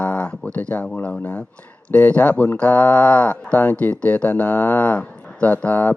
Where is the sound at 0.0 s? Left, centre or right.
Centre.